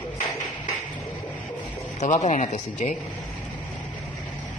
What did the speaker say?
Tawagan na natin si Jake.